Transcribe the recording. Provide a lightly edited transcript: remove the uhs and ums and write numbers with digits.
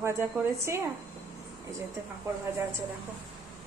ভাজা করেছি, এই যে পাঁপড় ভাজা আছে দেখো।